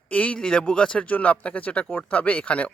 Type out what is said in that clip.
এই লেবু গাছের জন্য আপনাকে যেটা করতে হবে, এখানে